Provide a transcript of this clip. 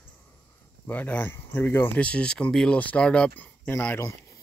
But here we go. This is just gonna be a little startup and idle.